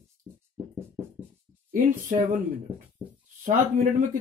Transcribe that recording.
in 7 minute. 7 minute में।